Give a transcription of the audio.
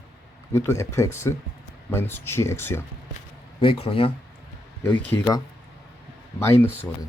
이것도 fx 마이너스 gx야. 왜 그러냐? 여기 길이가 마이너스거든.